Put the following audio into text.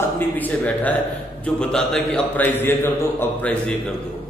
आदमी पीछे बैठा है जो बताता है कि अब प्राइस ये कर दो, अब प्राइस ये कर दो।